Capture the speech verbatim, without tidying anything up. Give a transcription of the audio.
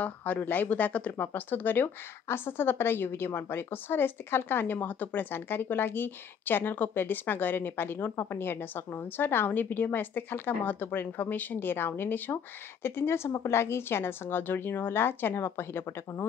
हरूलाई बुँदागत रूपमा प्रस्तुत गर्यौँ। आशा छ तपाईँलाई यो भिडियो मन परेको छ र यस्तै खालका अन्य महत्त्वपूर्ण जानकारीको लागि च्यानलको प्लेलिस्टमा गएर नेपाली नोटमा पनि हेर्न सक्नुहुन्छ र आउने भिडियोमा यस्तै खालका महत्त्वपूर्ण इन्फर्मेसन लिएर आउने नै छौँ। त्यतिन्जेलसम्मको लागि च्यानलसँग जोडिनुहोला। च्यानलमा पहिलोपटक हुनु।